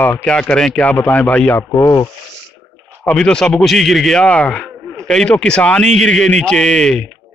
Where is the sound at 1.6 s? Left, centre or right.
Left.